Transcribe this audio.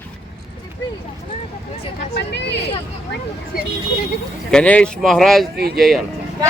గణేష్ మహారాజ్ కి జై అన్న.